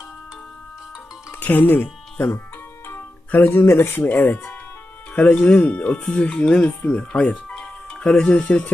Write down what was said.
Kendi mi? Tamam. Kalecinin bir mi? Evet. Kalecinin 30 yaşından üstü mü? Hayır. Kalecinin seni.